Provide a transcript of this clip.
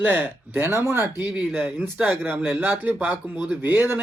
இல்ல தினமும் நான் டிவியில, இன்ஸ்டாகிராம்ல எல்லாத்துலயும் பார்க்கும்போது வேதனை.